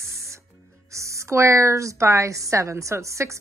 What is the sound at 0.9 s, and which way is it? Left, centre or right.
A woman's voice, right.